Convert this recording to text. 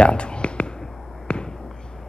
Obrigado.